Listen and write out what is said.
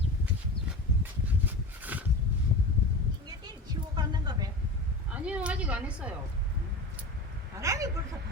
신경띠 치고 갔는가 봐. 아니요, 아직 안 했어요. 바람이 불어서.